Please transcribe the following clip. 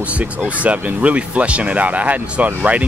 06, 07, really fleshing it out. I hadn't started writing.